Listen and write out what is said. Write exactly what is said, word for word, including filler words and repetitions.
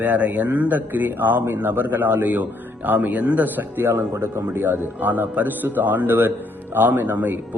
வேற எந்த கிரி ஆமை நபர்களாலேயோ ஆமை எந்த சக்தியாலும் கொடுக்க முடியாது. ஆனா பரிசுத்த ஆண்டவர் ஆமை நம்மை.